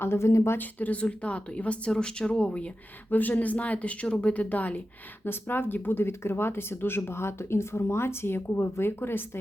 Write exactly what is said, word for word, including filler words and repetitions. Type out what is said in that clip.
Але ви не бачите результату, і вас це розчаровує. Ви вже не знаєте, що робити далі. Насправді буде відкриватися дуже багато інформації, яку ви використаєте.